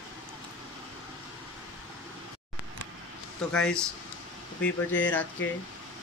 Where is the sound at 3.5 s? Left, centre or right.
Centre.